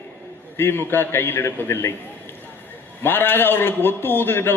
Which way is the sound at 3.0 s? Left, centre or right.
Left.